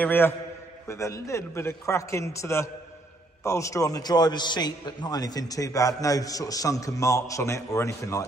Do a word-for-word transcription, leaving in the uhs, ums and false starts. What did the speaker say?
Area with a little bit of crack into the bolster on the driver's seat, but not anything too bad. No sort of sunken marks on it or anything like